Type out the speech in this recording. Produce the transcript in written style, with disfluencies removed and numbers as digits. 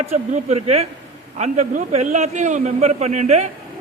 WhatsApp group இருக்குது. அந்த group எல்லாத்தையும் நம்ம மெம்பர் பண்ணிட்டு.